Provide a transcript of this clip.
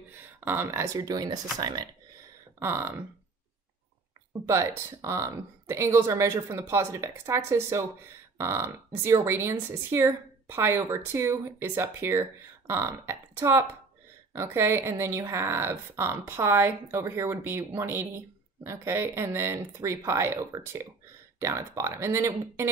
As you're doing this assignment. But the angles are measured from the positive x-axis, so 0 radians is here, pi over 2 is up here at the top, okay, and then you have pi over here would be 180, okay, and then 3 pi over 2 down at the bottom. And then